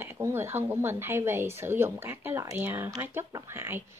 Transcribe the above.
Của người thân của mình thay vì sử dụng các cái loại hóa chất độc hại.